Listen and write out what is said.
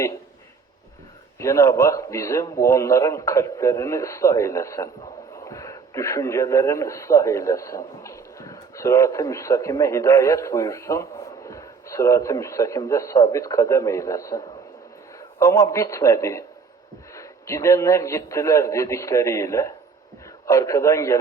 Cenab-ı Hak bizim bu onların kalplerini ıslah eylesin. Düşüncelerini ıslah eylesin. Sırat-ı müstakime hidayet buyursun. Sırat-ı müstakimde sabit kadem eylesin. Ama bitmedi. Gidenler gittiler dedikleriyle arkadan gelen